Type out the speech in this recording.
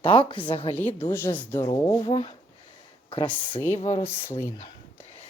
Так, взагалі дуже здорова, красива рослина.